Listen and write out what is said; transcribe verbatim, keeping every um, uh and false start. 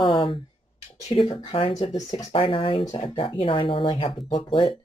Um, two different kinds of the six by nines. I've got, you know, I normally have the booklet.